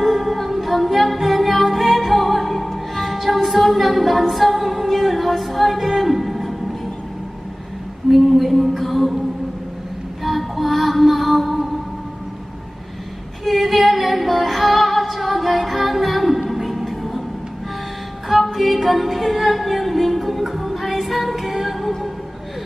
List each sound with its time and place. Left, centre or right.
0.0 s music: centre
8.1 s a sound: centre
10.2 s music: centre
13.5 s music: centre
18.4 s music: centre